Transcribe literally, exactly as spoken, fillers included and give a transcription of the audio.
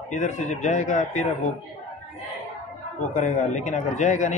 इधर से जब जाएगा फिर वो वो करेगा, लेकिन अगर जाएगा नहीं।